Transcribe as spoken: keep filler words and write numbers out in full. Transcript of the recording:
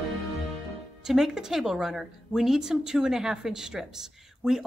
To make the table runner, we need some two and a half inch strips. We